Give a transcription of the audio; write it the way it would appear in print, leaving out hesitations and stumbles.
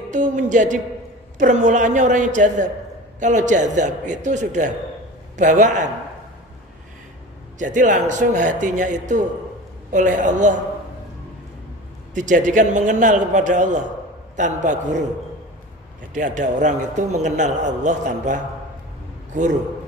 Itu menjadi permulaannya orang yang jadzab. Kalau jadzab itu sudah bawaan. Jadi langsung hatinya itu oleh Allah dijadikan mengenal kepada Allah tanpa guru. Jadi ada orang itu mengenal Allah tanpa guru.